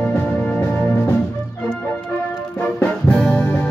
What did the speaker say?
(no speech)